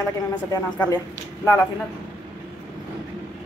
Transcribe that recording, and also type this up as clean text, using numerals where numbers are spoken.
دا کیویں میں ستیاناس کر لیا۔ لا لا تھنر۔